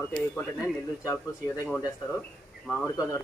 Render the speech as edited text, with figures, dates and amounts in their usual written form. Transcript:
మామిడికాయ వేయకుంటేనే నెల్లూరు చేపల పులుసు ఈ విధంగా వండేస్తారు. మామిడికాయ.